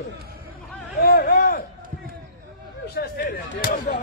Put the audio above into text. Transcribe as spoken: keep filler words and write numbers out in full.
إيه إيه.